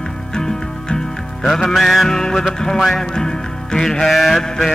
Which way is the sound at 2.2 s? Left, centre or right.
Centre.